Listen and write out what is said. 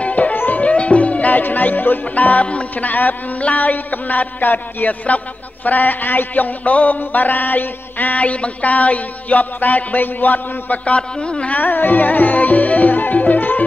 កែច្នៃដូចផ្ដើមមិនឆ្នើមឡើយកំណើតកើតជាស្រុកស្រែអាយចុងដងបារាយអាយបង្កើយជាប់ខ្សែក្មេងវត្តប្រកាសហើយ។